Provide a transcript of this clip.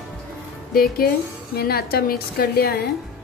देखिए मैंने अच्छा मिक्स कर लिया है।